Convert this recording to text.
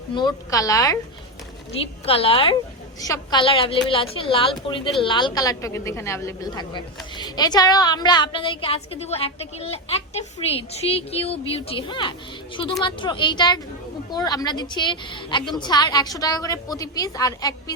Note colour, deep colour, সব colour available আছে। লাল পরিদের লাল কালারটা কিন্তু এখানে অ্যাভেলেবেল থাকবে। এছাড়াও আমরা আপনাদেরকে আজকে দিব একটা কিনলে একটা free 3Q beauty. হ্যাঁ, শুধুমাত্র এইটার উপর আমরা দিচ্ছি একদম ছাড় 100 টাকা করে প্রতি পিস, আর এক পিস।